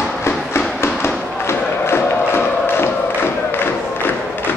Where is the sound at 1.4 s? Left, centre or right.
Left.